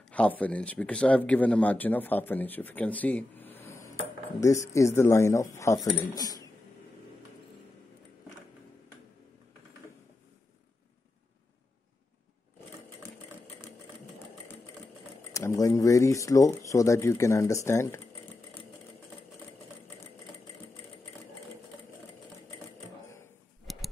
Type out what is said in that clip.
Half an inch, because I have given a margin of half an inch. If you can see, this is the line of half an inch. I'm going very slow so that you can understand.